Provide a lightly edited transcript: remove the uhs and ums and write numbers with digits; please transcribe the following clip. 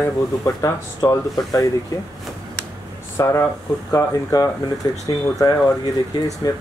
है वो दुपट्टा, स्टॉल दुपट्टा, ये देखिए सारा खुद का इनका मैन्युफैक्चरिंग होता है। और ये देखिए इसमें।